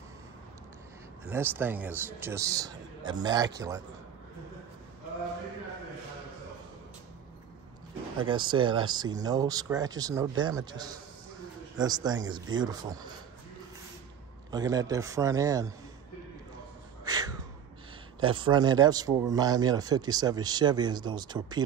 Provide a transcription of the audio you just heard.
And this thing is just immaculate. Like I said, I see no scratches, no damages. This thing is beautiful. Looking at that front end. Whew. That front end, that's what reminds me of the 57 Chevy, is those torpedo.